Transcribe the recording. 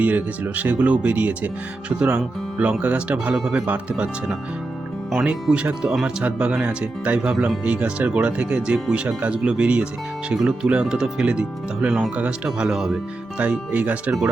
রেখেছিল, সেগুলোও বেরিয়েছে। সুতরাং লঙ্কা গাছটা ভালোভাবে বাড়তে পারছে না। অনেক পুঁইশাক তো আমার ছাদ বাগানে আছে, তাই ভাবলাম এই গাছটার গোড়া থেকে যে পুঁইশাক গাছগুলো বেরিয়েছে সেগুলো তুলে অন্তত ফেলে দিই, তাহলে লঙ্কা গাছটা ভালো হবে। তাই এই গাছটার গোড়া।